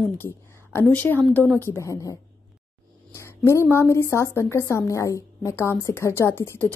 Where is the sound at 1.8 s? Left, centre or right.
Left.